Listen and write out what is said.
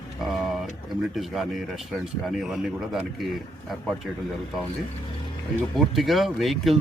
Amenities కానీ, restaurants కానీ ఇవన్నీ కూడా దానికి ఏర్పాటు చేయడం జరుగుతూ ఉంది. ఇది పూర్తిగా వెహికల్.